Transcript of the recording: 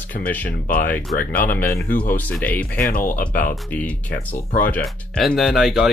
Commissioned by Greg Nonneman, who hosted a panel about the canceled project. And then I got